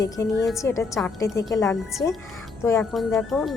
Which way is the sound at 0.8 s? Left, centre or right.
Centre.